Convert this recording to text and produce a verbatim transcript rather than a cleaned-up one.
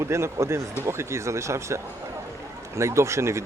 Будинок один з двох, який залишався найдовше.